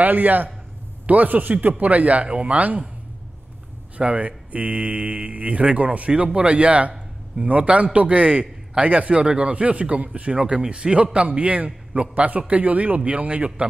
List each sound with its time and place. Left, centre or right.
0.0 s a man's voice: right
4.0 s a man's voice: right
10.3 s a man's voice: right